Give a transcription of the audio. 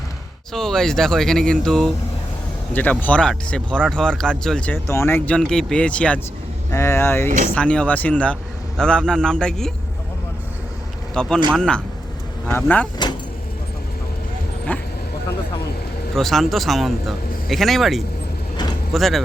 So guys দেখো, এখানে কিন্তু যেটা ভরাট, সে ভরাট হওয়ার কাজ চলছে। তো অনেকজনকেই পেয়েছি আজ, এই স্থানীয় বাসিন্দা। দাদা, আপনার নামটা কি? তপন মান্না। আর আপনার? হ্যাঁ, প্রশান্ত সামন্ত। এখানেই বাড়ি? কোথায়?